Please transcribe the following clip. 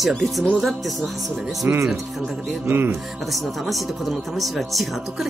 は別物だって、その発想でね、スピリチュアル的感覚で言うと、私の魂と子供の魂は違うとこから。